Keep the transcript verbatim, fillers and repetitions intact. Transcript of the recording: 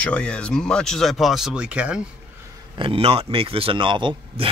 Show you as much as I possibly can and not make this a novel.